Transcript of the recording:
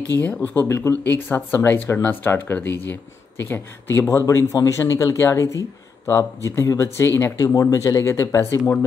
की है उसको बिल्कुल एक साथ समराइज करना स्टार्ट कर दीजिए, ठीक है। तो ये बहुत बड़ी इन्फॉर्मेशन निकल के आ रही थी। तो आप जितने भी बच्चे इनएक्टिव मोड में चले गए थे, पैसिव मोड में।